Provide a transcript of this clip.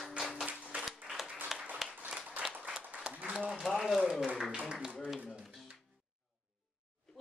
Mahalo. Thank you very much.